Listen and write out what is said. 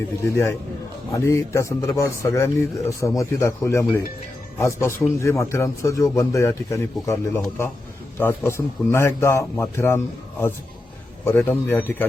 दिलेली आहे आणि त्या संदर्भात सगळ्यांनी सहमती दाखवल्यामुळे आजपासून जे माथेरानचा जो बंद या ठिकाणी पुकारलेला होता, तर आजपासून पुन्हा एकदा माथेरान आज पर्यटन या ठिकाणी.